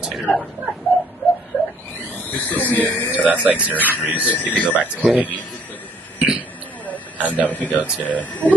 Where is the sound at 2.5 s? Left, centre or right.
Left.